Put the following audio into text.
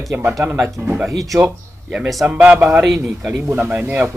Yakiambatana na kimbunga hicho yamesambaa baharini karibu na maeneo ya.